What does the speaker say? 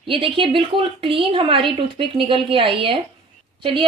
ये देखिए बिल्कुल क्लीन हमारी टूथपिक निकल के आई है। चलिए।